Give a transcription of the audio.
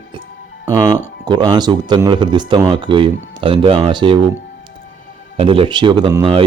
ആ ഖുർആൻ സൂക്തങ്ങൾ ഹൃദിസ്ഥമാക്കുകയും അതിന്റെ ആശയവും അതിന്റെ ലക്ഷ്യമൊക്കെ നന്നായി.